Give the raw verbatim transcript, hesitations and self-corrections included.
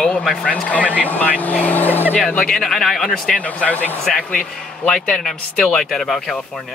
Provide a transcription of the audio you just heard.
Of my friends come and be mind blown. Yeah, like, and, and I understand though, because I was exactly like that, and I'm still like that about California.